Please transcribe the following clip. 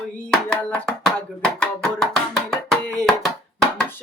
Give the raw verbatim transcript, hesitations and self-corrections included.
হইয়া লাশ থাকবে কবর নামের তেজ। মানুষ।